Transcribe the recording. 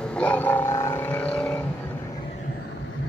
(no speech)